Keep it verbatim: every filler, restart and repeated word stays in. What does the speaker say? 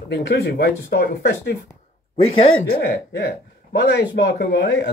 The inclusive way to start your festive weekend. Yeah, yeah. My name's Mark O'Reilly.